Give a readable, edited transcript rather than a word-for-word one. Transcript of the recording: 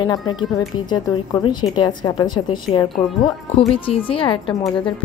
আপনারা কীভাবে পিৎজা তৈরি করবেন সেটাই আজকে আপনাদের সাথে শেয়ার করব। খুবই চিজি আর একটা মজাদার।